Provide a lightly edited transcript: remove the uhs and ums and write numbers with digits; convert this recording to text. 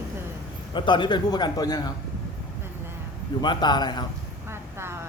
เคย แล้วตอนนี้เป็นผู้ประกันตนยังครับ เป็นแล้ว อยู่มาตราอะไรครับ มาตรา